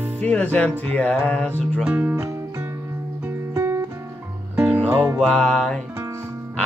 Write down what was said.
Feel as empty as a drum. I don't know why.